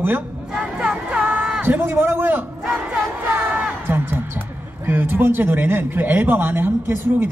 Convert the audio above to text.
뭐라고요? 짠짠짠. 제목이 뭐라고요? 짠짠짠. 짠짠짠. 그 두 번째 노래는 그 앨범 안에 함께 수록이.